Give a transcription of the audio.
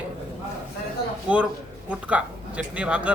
Core कुटका चटणी भाकर.